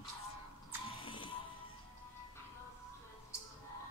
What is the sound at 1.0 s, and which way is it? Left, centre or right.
Music, centre.